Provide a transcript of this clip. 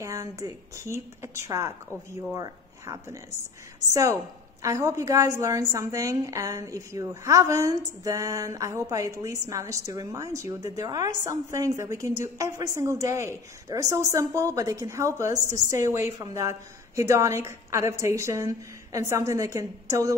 And keep a track of your happiness. So I hope you guys learned something, and if you haven't, then I hope I at least managed to remind you that there are some things that we can do every single day. They are so simple, but they can help us to stay away from that hedonic adaptation and something that can totally